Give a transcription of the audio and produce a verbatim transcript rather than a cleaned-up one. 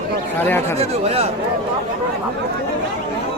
সাড়ে আঠারো।